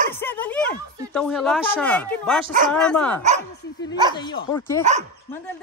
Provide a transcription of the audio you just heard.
Descer dali. Então relaxa, baixa essa arma. Esse infeliz aí, ó. Por quê? Manda ele.